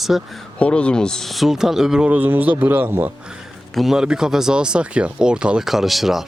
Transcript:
Horozumuz Sultan, öbür horozumuz da Brahma. Bunları bir kafese alsak ya ortalık karışır abi.